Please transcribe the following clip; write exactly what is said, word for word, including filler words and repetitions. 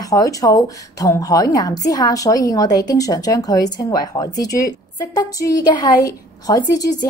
海草同海岩之下，所以我哋經常將佢稱為海蜘蛛。值得注意嘅係，海蜘蛛只